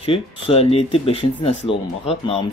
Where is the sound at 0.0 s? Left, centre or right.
Left.